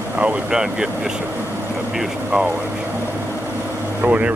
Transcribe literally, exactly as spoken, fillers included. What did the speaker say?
All we've done get just abuse always throwing everything.